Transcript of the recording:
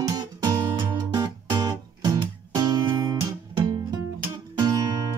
(no speech)